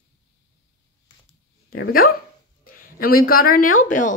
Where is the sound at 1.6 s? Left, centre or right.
Left.